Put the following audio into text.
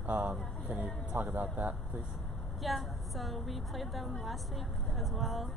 Can you talk about that, please? Yeah, so we played them last week as well.